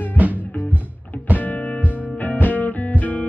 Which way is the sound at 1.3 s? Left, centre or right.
Left.